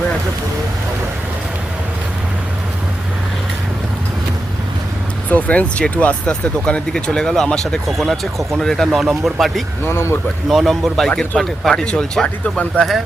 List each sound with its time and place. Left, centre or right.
5.3 s speech: left
7.9 s speech: centre
8.9 s speech: centre
9.8 s speech: left
10.5 s speech: centre
11.7 s speech: centre